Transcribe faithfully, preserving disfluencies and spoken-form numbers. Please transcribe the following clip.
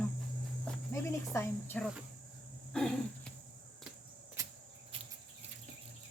Maybe next time. Charot.